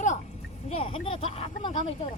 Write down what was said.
이제 핸들을 조금만 가면 이쪽으로.